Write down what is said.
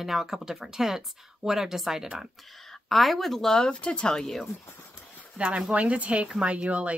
And now a couple different tints, what I've decided on. I would love to tell you that I'm going to take my ULA